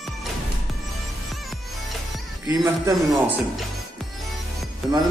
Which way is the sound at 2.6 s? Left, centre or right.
Centre.